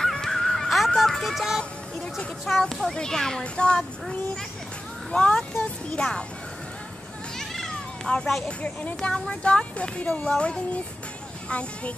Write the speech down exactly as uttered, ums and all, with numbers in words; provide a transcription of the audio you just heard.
Up, up, good job. Either take a child's pose or downward dog. Breathe. Walk those feet out. All right, if you're in a downward dog, feel free to lower the knees and take